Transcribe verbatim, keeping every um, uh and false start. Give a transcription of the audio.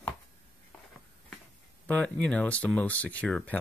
But, you know, it's the most secure pouch.